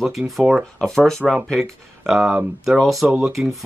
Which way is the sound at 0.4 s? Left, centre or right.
Centre.